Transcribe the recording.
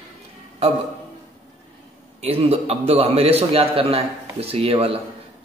अब देखो हमें रेशो ज्ञात करना है, जैसे ये वाला।